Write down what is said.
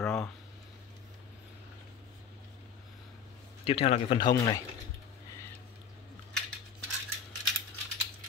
Tiếp theo là cái phần hông này.